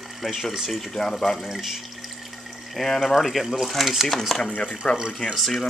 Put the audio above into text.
Make sure the seeds are down about an inch. And I'm already getting little tiny seedlings coming up. You probably can't see them.